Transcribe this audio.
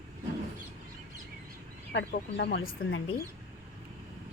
పడిపోకుండా మొలుస్తుందండి.